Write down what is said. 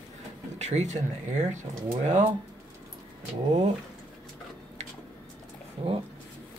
The treats in the air so well. Oh. Oh.